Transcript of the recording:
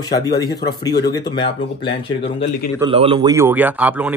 शादी वादी से थोड़ा फ्री हो जाओगे तो मैं आप लोगों को प्लान शेयर करूंगा। लेकिन ये तो लेवल वही हो गया। आप लोगों ने।